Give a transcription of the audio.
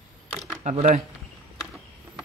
Đặt vào đây.